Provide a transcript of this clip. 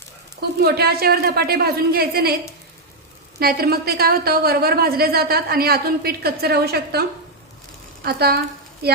खूप मोठ्या आचेवर धपाटे भाजून घ्यायचे नाहीत, नाहीतर मग ते काय होतं, वरवर भाजले जातात आणि आतून पीठ कच्चं राहू शकतं. आता या.